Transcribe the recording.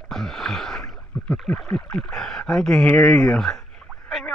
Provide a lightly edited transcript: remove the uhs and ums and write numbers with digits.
I can hear you.